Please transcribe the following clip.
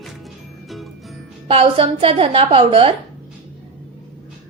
पाव चमचा धना पावडर.